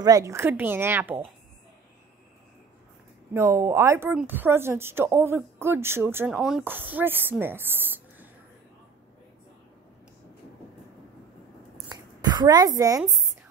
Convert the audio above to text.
Red, you could be an apple. No, I bring presents to all the good children on Christmas. Presents?